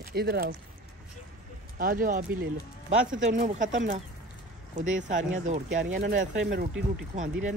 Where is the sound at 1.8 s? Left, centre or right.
Right.